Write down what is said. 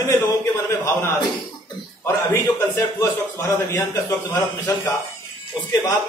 में लोगों के मन में भावना आ रही है। और अभी जो कंसेप्ट हुआ स्वच्छ भारत अभियान का, स्वच्छ भारत मिशन का, उसके बाद।